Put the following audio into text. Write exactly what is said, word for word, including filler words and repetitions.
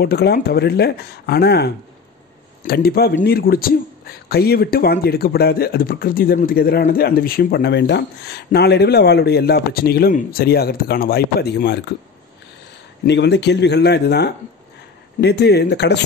போட்டுக்கலாம், தவறில்லை. ஆனால் கண்டிப்பாக வெந்நீர் குடித்து கையை விட்டு வாந்தி எடுக்கப்படாது. அது பிரகிருதி தர்மத்துக்கு எதிரானது. அந்த விஷயம் பண்ண வேண்டாம். நாளடைவில் அவளுடைய எல்லா பிரச்சனைகளும் சரியாகிறதுக்கான வாய்ப்பு அதிகமாக இருக்குது. இன்றைக்கி வந்த கேள்விகள்லாம் இதுதான். நேற்று இந்த கடைசி.